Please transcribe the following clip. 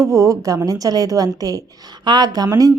నువ్వు గమనించలేదు అంతే. ఆ.